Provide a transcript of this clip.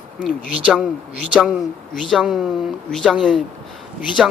위장.